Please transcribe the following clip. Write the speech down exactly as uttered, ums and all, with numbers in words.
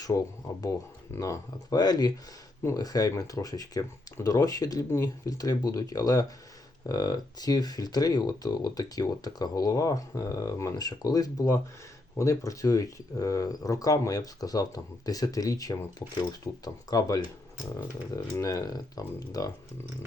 Або на Акваелі. Ну, Ехейми трошечки дорожчі дрібні фільтри будуть, але е, ці фільтри, от, от такі, от така голова, е, в мене ще колись була, вони працюють е, роками, я б сказав, там, десятиліттями, поки ось тут там кабель е, не, там, да,